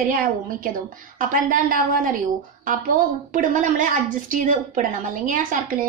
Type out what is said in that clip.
ആവും മിക്കതും. അപ്പം എന്താ ഉണ്ടാവുക എന്നറിയോ? അപ്പോൾ ഉപ്പിടുമ്പോൾ നമ്മൾ അഡ്ജസ്റ്റ് ചെയ്ത് ഉപ്പിടണം, അല്ലെങ്കിൽ ആ ശർക്കര.